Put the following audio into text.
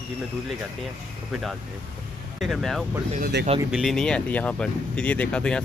जी में दूध लेके आते हैं और फिर डालते हैं इसको। अगर मैं ऊपर से तो देखा कि बिल्ली नहीं है ऐसी यहाँ पर, फिर ये देखा तो यहाँ।